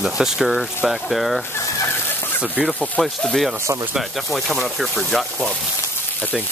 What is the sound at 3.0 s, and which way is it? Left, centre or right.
Speech, centre.